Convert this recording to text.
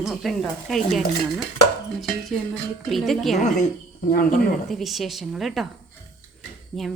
കഴിക്കാനും വന്നു. അപ്പോൾ ഇതൊക്കെയാണ് ഇന്നത്തെ വിശേഷങ്ങൾ കേട്ടോ. ഞാൻ.